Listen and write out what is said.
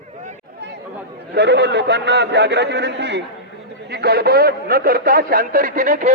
सर्व लोकांना अशी आग्रहाची विनंती की गडबड न करता शांत रीतीने खेळ.